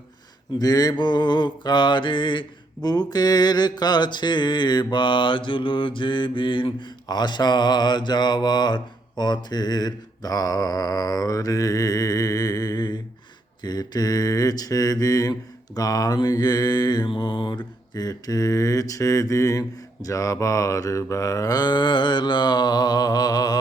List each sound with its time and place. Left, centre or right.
0.6 s mantra: left